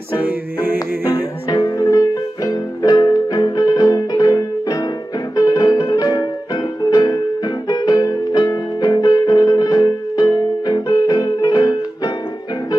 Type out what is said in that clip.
Tidet.